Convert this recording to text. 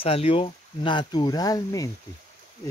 Salió naturalmente.